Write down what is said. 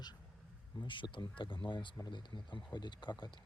Ну що там так гноєм смердить, вони там ходять какати.